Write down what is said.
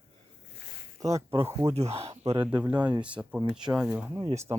Так, проходжу, передивляюся, помічаю. Ну, є там.